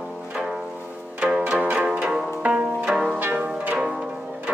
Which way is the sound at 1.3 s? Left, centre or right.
Centre.